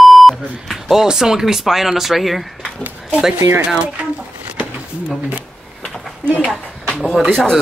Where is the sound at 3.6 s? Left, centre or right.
Right.